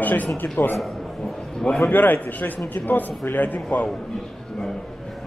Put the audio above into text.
6 Никитосов. Вот выбирайте, 6 Никитосов или один паук.